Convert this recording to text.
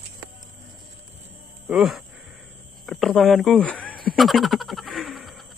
Keter tanganku.